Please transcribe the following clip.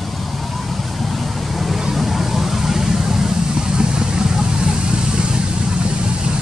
(no speech)